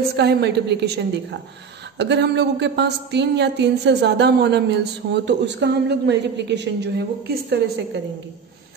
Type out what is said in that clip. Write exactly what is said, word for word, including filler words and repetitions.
का ही मल्टीप्लिकेशन देखा। अगर हम लोगों के पास तीन या तीन से ज़्यादा मोनोमियल्स हो तो उसका हम लोग मल्टीप्लिकेशन जो है वो किस तरह से करेंगे।